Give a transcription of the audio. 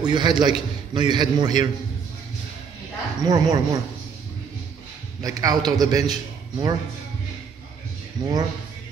You had like, no, you had more here. More, more, more. Like out of the bench. More. More.